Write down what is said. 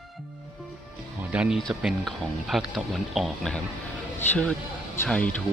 อ๋อด้านนี้จะเป็นของภาคตะวันออกนะครับ เชิดชัยทู